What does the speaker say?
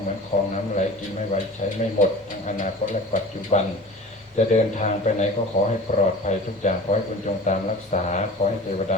เหมือนคลองน้ำไหลกินไม่ไหวใช้ไม่หมดทั้งอนาคตและปัจจุบัน จะเดินทางไปไหนก็ขอให้ปลอดภัยทุกอย่างขอให้คุณจงตามรักษา ขอให้เทวดา